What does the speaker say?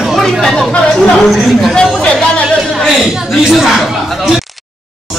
武林门的，开玩笑，这不简单的，这是。哎，理事长。